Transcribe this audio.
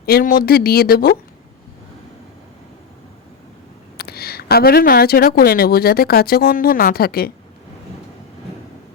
এর মধ্যে দিয়ে দেব। আবারও নাড়াচাড়া করে নেব যাতে কাঁচা গন্ধ না থাকে।